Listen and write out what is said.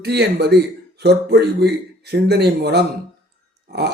என்பது சொற்பொழிவு சிந்தனை மூலம்.